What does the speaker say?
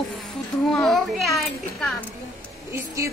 धुआं हो गया आंटी काम। इसकी।